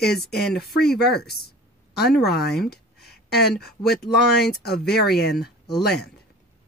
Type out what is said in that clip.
is in free verse, unrhymed, and with lines of varying length.